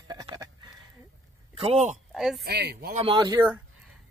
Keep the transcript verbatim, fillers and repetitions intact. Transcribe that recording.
Cool. It's- Hey, while I'm on here,